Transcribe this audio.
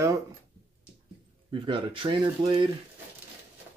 Out. We've got a trainer blade.